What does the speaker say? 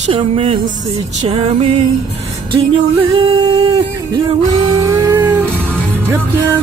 ချမင်းစီချမင်းဒီမျိုးလေးရဝဲငါပြန်။